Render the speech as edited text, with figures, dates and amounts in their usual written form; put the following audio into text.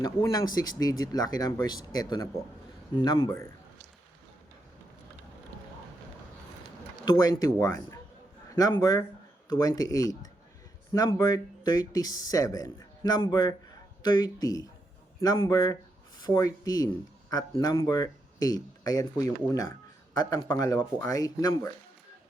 Na unang 6-digit lucky numbers, eto na po. Number 21, number 28, number 37, number 30, number 14, at number 8. Ayan po yung una. At ang pangalawa po ay number